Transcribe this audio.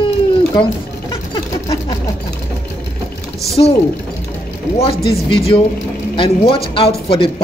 Come. So watch this video and watch out for the